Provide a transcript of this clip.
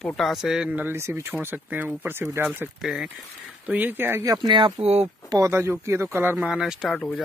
Potash है, नली से भी छोड़ सकते हैं, ऊपर से भी डाल सकते हैं। तो ये क्या है कि अपने आप वो पौधा जो कि है तो कलर में आना स्टार्ट हो जाता।